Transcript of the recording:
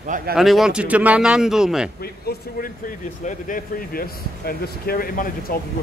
And he wanted to manhandle me. Us two were in previously, the day previous, and the security manager told us we were